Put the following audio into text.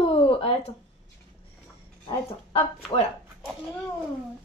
Attends. Attends, hop, voilà.